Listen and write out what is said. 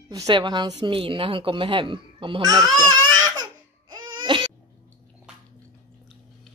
Vi får se vad hans min när han kommer hem, om han märker.